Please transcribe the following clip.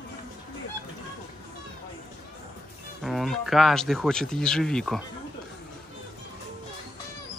Он каждый хочет ежевику.